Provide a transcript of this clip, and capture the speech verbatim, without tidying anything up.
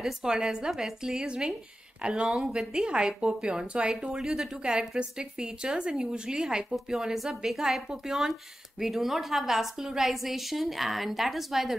Is called as the Wessely's ring along with the hypopyon. So I told you the two characteristic features, and usually hypopyon is a big hypopyon. We do not have vascularization, and that is why the